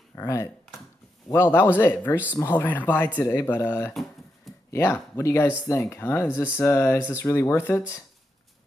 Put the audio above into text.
All right. Well, that was it. Very small random buy today, but yeah. What do you guys think, huh? Is this really worth it?